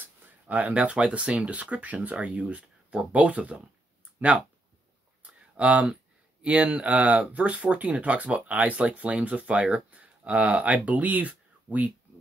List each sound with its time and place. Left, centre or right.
0.0 s speech: right
2.1 s speech: centre
3.1 s speech: right
5.2 s a sound: right
6.4 s speech: right